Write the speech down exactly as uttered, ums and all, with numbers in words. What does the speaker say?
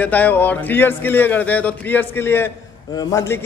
लेता है और थ्री इयर्स के लिए करते हैं तो थ्री इयर्स के लिए मंथली।